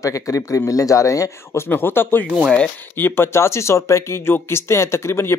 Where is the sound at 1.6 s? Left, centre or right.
Left.